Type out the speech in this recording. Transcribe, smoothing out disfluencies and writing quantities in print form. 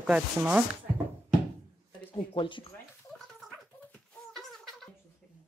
Какая цена? Укольчик.